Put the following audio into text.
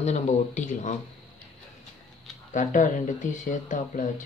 வந்து நம்ம ஒட்டிக்கலாம். கரெக்டாக ரெண்டுத்தையும் சேர்த்தாப்புல வச்சு.